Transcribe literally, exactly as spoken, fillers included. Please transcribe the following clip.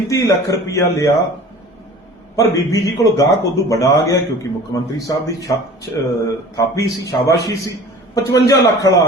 لکھ روپیہ لیا، پر بی بی جی کول گاہک اودوں بڑا آ گیا، کیونکہ مکھ منتری صاحب دی چھا- چھ- اہ تھاپی سی، شاباشی سی۔ پچونجا لکھ والا۔